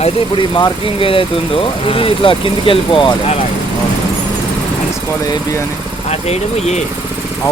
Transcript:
అయితే ఇప్పుడు ఈ మార్కింగ్ ఏదైతే ఉందో ఇది ఇట్లా కిందికి వెళ్ళిపోవాలి. అలాగే. తీసుకోవాలి ఏబి అని. ఆ సైడ్ ఏ.